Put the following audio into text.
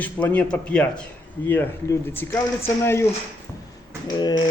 Планета 5. Є люди, цікавляться нею.